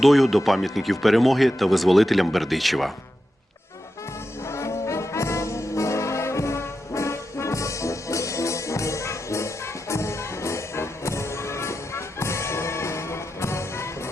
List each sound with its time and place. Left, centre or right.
0.0 s speech: centre
4.4 s brass instrument: left